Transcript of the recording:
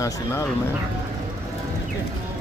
National, man.